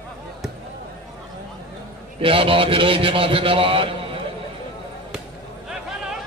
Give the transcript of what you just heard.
क्या बात है, रोहित शर्मा जिंदाबाद।